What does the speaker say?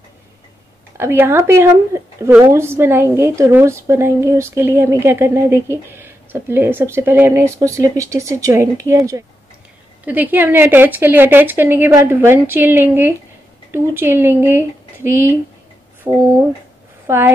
अब यहाँ पे हम रोज़ बनाएंगे, तो रोज़ बनाएंगे उसके लिए हमें क्या करना है, देखिए सबसे पहले हमने इसको स्लिप स्टिच से ज्वाइन किया। तो देखिए हमने अटैच कर लिया। अटैच करने के बाद 1 चेन लेंगे, 2 चेन लेंगे, 3 4 5।